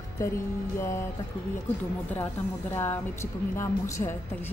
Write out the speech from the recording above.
Který je takový jako do modra, ta modrá mi připomíná moře, takže